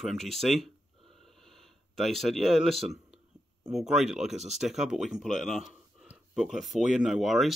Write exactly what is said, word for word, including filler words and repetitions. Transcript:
To M G C. They said, yeah, listen, we'll grade it like it's a sticker, but we can put it in a booklet for you, no worries.